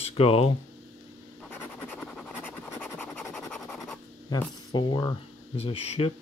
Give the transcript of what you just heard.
Skull. F4 is a ship.